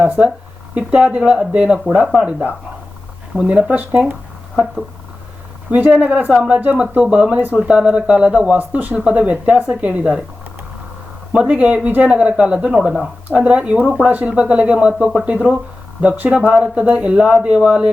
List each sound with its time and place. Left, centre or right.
0.7 s speech: right
5.7 s speech: right
6.6 s speech: right
11.3 s speech: centre